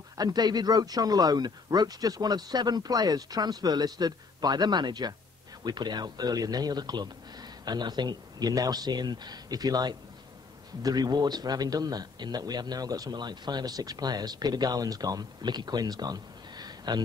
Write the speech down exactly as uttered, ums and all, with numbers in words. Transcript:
And David Roach on loan. Roach just one of seven players transfer listed by the manager. We put it out earlier than any other club, and I think you're now seeing, if you like, the rewards for having done that, in that we have now got something like five or six players. Peter Garland's gone, Mickey Quinn's gone, and